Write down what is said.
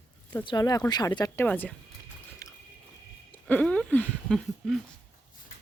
তো চলো, এখন 4:30 বাজে।